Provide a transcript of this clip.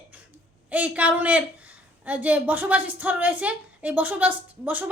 এই কারুনের যে বসবাস স্থল রয়েছে, এই বসবাস।